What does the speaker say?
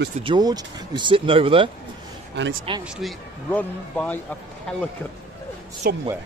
Mr. George, who's sitting over there, and it's actually run by a pelican somewhere.